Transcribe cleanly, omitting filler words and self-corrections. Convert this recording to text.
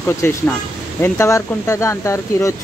వచ్చేసిన. ఎంతవరకు ఉంటుందో అంతవరకు ఈరోజు.